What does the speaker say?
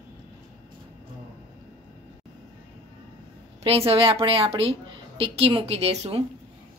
Friends, હવે આપણે આપણી ટિક્કી મૂકી દઈશું.